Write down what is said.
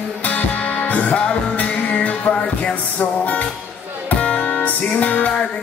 I believe I can soar. See me riding.